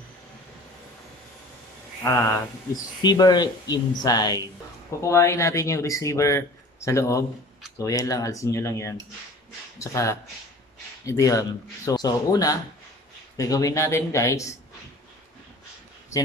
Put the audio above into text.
Receiver inside. Kukuhain natin yung receiver sa loob. So yan lang, alisin nyo lang yan. Tsaka ito yun. So una, gagawin natin guys,